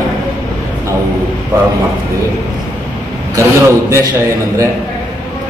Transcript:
ನಾವು ಪ್ರಾರಂಭ ಮಾಡ್ತಿದ್ದೀವಿ. ಕರೆದಿರೋ ಉದ್ದೇಶ ಏನಂದರೆ,